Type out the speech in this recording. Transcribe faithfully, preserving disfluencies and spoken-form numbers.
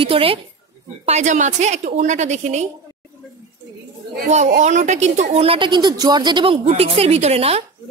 ভিতরে পায়জামা আছে। একটু ওড়নাটা দেখে নেই। ওয়াও, ওড়নাটা কিন্তু ওড়নাটা কিন্তু জর্জেট এবং বুটিক্সের ভিতরে না?